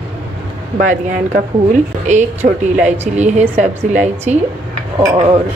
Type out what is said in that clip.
बादियान का फूल, एक छोटी इलायची ली है, सब्ज़ इलायची, और।